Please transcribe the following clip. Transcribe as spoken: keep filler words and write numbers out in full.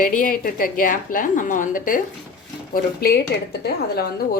Ready ஆகிட்டு இருக்க கேப்பில் நம்ம வந்துட்டு ஒரு பிளேட் எடுத்துகிட்டு அதில் வந்து.